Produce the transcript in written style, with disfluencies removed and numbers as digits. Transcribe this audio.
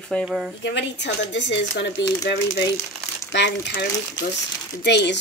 Flavor. You can already tell that this is going to be very, very bad in calories because the date is